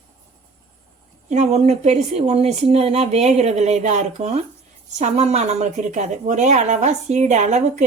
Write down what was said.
ஏன்னா ஒன்று பெருசு ஒன்று சின்னதுன்னா வேகிறதுல இதாக இருக்கும், சமமாக நம்மளுக்கு இருக்காது. ஒரே அளவாக சீடு அளவுக்கு.